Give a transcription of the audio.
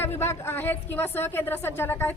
विभाग आहेत किंवा सहकेंद्र संचालक आहेत.